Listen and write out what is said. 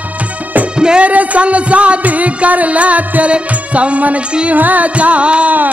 मेरे संग शादी कर ले, तेरे सब मन की है जा।